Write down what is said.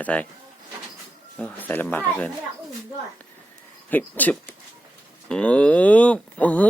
ใส่ โอ้ใส่ลำบากเหลือเกิน เฮ้ยชึบ มือ